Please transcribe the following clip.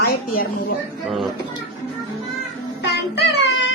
1200 ரூபா.